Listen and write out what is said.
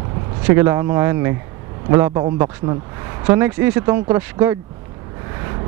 Kasi kailangan mga yan eh. Wala pa akong box nun. So next is itong crash guard.